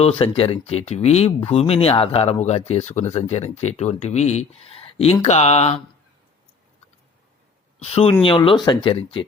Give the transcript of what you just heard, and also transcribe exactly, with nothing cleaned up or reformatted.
సంచరించేటివి, భూమిని ఆధారముగా చేసుకుని సంచరించేటువంటివి, ఇంకా శూన్యంలో సంచరించే.